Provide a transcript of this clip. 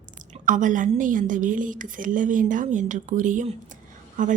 அவள் அன்னை அந்த வேலைக்கு செல்ல வேண்டாம் என்று கூறியும் அவள்.